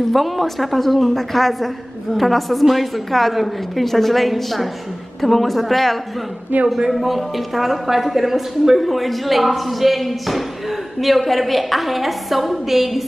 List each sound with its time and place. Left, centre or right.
0.1 s a woman's voice: centre
6.5 s a man's voice: right
6.9 s a woman's voice: centre